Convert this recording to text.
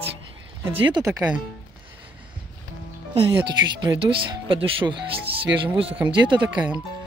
Диета такая. Я тут чуть-чуть пройдусь, подышу свежим воздухом. Диета такая.